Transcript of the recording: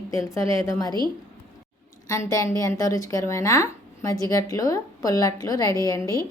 తెలుసో లేదో మరి. అంతే అండి, ఎంతో రుచికరమైన మజ్జిగట్లు పుల్లట్లు రెడీ అండి.